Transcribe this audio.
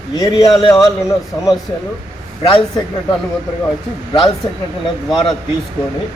Area level ఉన్న సమస్యలు branch సెక్రటరీలు పోతారు కాబట్టి బ్రాంచ్ సెక్రటరీల ద్వారా తీసుకొని.